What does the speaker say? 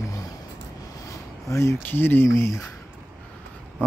Are you kidding me?